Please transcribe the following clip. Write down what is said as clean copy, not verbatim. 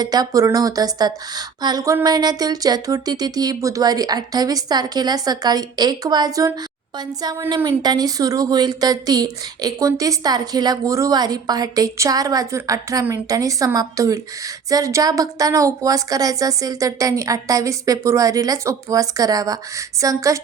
त्या पूर्ण होत असतात. फाल्गुन महिन्यातील चतुर्थी तिथी बुधवारी 28 तारखेला सकाळी 1 वाजून 55 मिनिटांनी सुरू होईल, तर ती 29 तारखेला गुरुवारी पहाटे 4 वाजून 18 मिनिटांनी समाप्त होईल. जर ज्या भक्तांना उपवास करायचा असेल तर त्यांनी 28 फेब्रुवारीलाच उपवास करावा. संकष्टी.